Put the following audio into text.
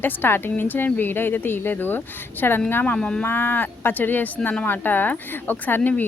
అంటే స్టార్టింగ్ నుంచి నేను వీడియో అయితే తీయలేదు. సడన్గా మా అమ్మమ్మ పచ్చడి చేస్తుంది అన్నమాట. ఒకసారి నేను.